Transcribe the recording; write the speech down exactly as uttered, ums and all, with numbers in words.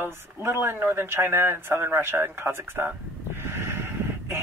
Little in northern China and southern Russia and Kazakhstan.